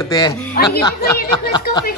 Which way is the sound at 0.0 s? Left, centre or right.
Centre.